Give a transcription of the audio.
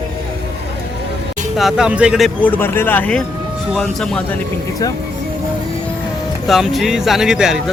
तर आता आमच्या इकडे पोट भरलेलं आहे, सुहानचं, माझं आणि पिंकीचं. तर आमची जाण्याची तयारी.